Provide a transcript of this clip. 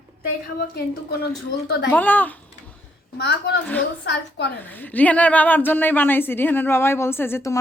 তাই খাবো, কিন্তু কোনো ঝোল তো দেয়। বলো। মা কোনো ঝোল সার্ভ করে নাই। রিহানের বাবার জন্যই বানাইছি। রিহানের বাবাই বলছে যে তোমার।